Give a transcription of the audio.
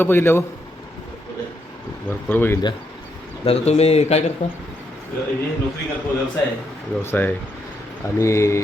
बघितल्या हो, भरपूर बघितल्या. दादा, तुम्ही काय करता? हे नोकरी करतो, व्यवसाय आहे. व्यवसाय आणि.